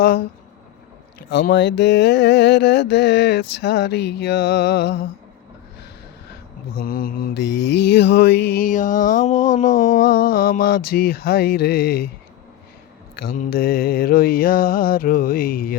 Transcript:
আমায় দে রে দে ছাড়িয়া। বন্দি হইয়া মনোয়া মাঝি হাইরে কান্দে রইয়া রইয়া।